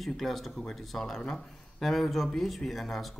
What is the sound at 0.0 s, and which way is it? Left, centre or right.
Speech, centre.